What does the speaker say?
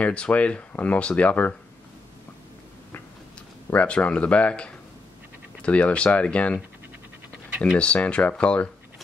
Haired suede on most of the upper. Wraps around to the back, to the other side again in this Sandtrap color.